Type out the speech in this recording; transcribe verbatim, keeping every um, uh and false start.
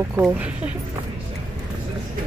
Cool.